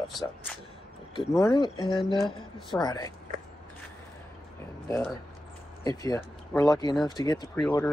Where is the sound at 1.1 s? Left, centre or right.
Centre.